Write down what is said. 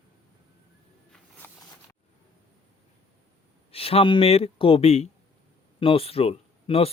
সাম্যের কবি নজরুল।